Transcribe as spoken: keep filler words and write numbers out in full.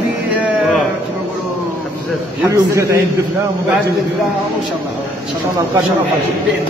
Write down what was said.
كما نقولوا. واليوم جات عين الدفله ومن بعد وان شاء الله. ان شاء الله القادم أفضل.